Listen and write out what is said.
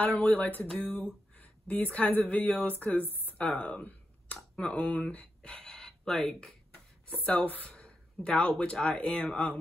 I don't really like to do these kinds of videos because my own like self-doubt, which I am